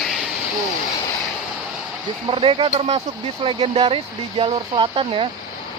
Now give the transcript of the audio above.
Bis Merdeka termasuk bis legendaris di jalur selatan ya.